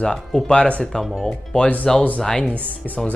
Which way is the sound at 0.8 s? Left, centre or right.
Centre.